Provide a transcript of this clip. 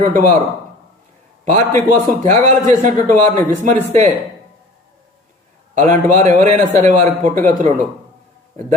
వారు, పార్టీ కోసం త్యాగాలు చేసినటువంటి వారిని విస్మరిస్తే అలాంటి వారు ఎవరైనా సరే వారికి పుట్టగతులు ఉండవు.